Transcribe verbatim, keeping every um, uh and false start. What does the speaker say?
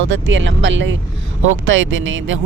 ಸವದತ್ತಿ ಯಲ್ಲಮ್ಮಲ್ಲಿ ಹೋಗ್ತಾ ಇದ್ದೀನಿ.